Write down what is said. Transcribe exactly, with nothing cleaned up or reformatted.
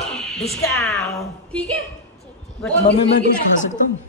ठीक है। मम्मी मैं कुछ खा सकता हूँ?